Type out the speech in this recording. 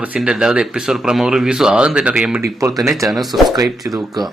എല്ലാവരും episode promo റിവ്യൂസും ആദ്യം തന്നെ അറിയാൻ വേണ്ടി ഇപ്പോൾ തന്നെ ചാനൽ സബ്സ്ക്രൈബ് ചെയ്ത് വെക്കുക.